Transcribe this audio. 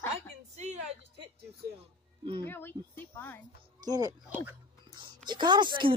I can see it, I just hit too soon. Yeah, we can see fine. Get it. Oh. You gotta scoot.